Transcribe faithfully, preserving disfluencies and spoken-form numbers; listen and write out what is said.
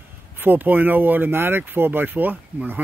four point oh automatic, four by four.